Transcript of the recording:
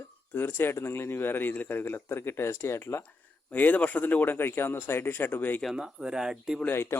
തീർച്ചയായിട്ടും നിങ്ങളിനി വേറെ രീതിയിൽ കഴിക്കില്ല. അത്രയ്ക്ക് ടേസ്റ്റി ആയിട്ടുള്ള ഏത് ഭക്ഷണത്തിന്റെ കൂടെ കഴിക്കാവുന്ന സൈഡ് ഡിഷായിട്ട് ഉപയോഗിക്കാവുന്ന ഒരു അടിപൊളി ഐറ്റം.